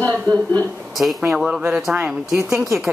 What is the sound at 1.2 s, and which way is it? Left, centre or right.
Speech, centre.